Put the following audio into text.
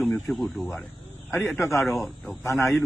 လိုမျိုးဖြစ်ဖို့လိုပါတယ်။အဲ့ဒီအတွက်ကတော့ဘဏ္ဍာရေး။